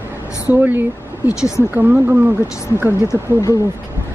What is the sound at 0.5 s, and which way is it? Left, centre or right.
Speech, right.